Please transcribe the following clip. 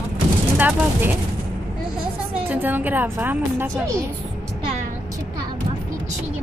Não dá pra ver. Tentando gravar, mas não dá pra ver. Isso? Tá, que tá uma fitinha.